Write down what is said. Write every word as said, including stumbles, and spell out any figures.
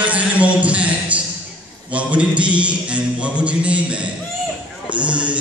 Animal pet, what would it be and what would you name it?